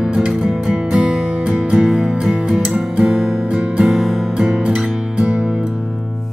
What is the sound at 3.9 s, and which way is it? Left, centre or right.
Music, centre.